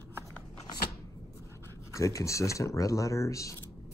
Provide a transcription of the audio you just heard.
Good, consistent red letters.